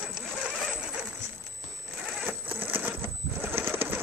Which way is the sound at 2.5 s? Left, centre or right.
Right.